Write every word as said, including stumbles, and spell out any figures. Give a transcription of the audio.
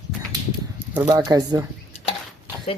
બા ખાઈશ જો.